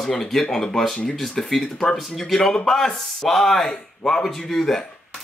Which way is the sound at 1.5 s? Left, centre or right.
Centre.